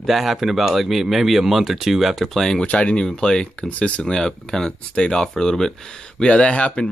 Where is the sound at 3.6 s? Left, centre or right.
Left.